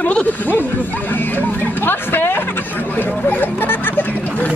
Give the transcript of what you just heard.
戻って。走って。